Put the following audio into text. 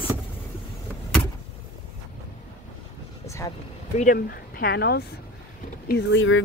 Those have Freedom panels, easily